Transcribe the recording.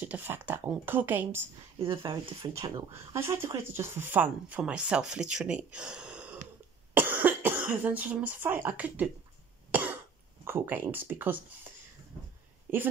To the fact that on Cool Games is a very different channel. I try to create it just for fun, for myself, literally. Then sort of myself, right, I could do Cool Games because even